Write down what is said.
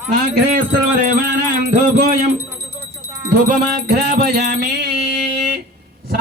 ఆగ్రే సర్వదేవానాం ధూపోయం ధూపమాఘ్రాపయామి.